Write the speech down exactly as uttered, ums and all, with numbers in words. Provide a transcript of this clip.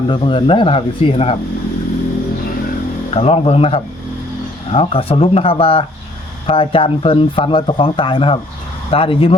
โดยบังเอิญเด้อนะครับพี่นะครับ ก็ลองเบิ่งนะครับ เอาก็สรุปนะครับว่า พระอาจารย์เพิ่นฝันว่าตัวของตายนะครับ ตาได้ยิน